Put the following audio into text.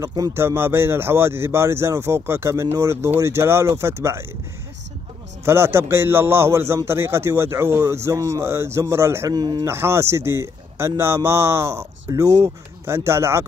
قمت ما بين الحوادث بارزا وفوقك من نور الظهور جلاله، فاتبع فلا تبغي إلا الله والزم طريقتي وادعو زمر الحاسد أن ما لو، فأنت على عقل.